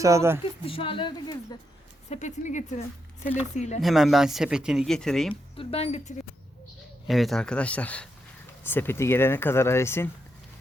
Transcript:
Aşağıda. Kız dışarılarda gezdi. Sepetini getirin. Selesiyle. Hemen ben sepetini getireyim. Dur ben getireyim. Evet arkadaşlar. Sepeti gelene kadar Ares'in.